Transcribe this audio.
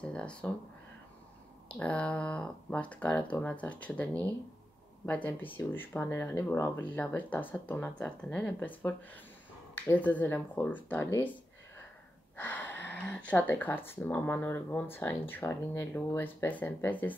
Ձեզ ասում, մարդը կարա տոնածառ չդնի, բայց այնպիսի ուրիշ բաներ անի, որ ավելի լավ էր 10 հատ տոնածառ դներ, այնպես որ ես ձեզ էլ եմ խորհուրդ տալիս։ Շատ եք հարցնում ամանորը ոնց է, ինչ է լինելու, այսպես, այնպես։ Ես